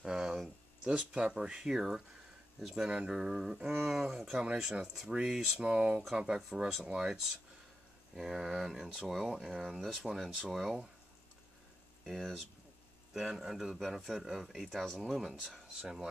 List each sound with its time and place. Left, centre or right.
0.0 s a sound: centre
0.8 s speech: centre
12.0 s speech: centre
13.1 s speech: centre
13.7 s speech: centre